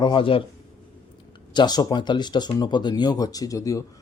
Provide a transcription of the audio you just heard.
12,445টা শূন্যপদে নিয়োগ হচ্ছে, যদিও।